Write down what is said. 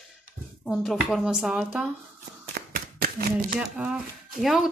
Într-o formă sau alta. Energia... Ah, ia.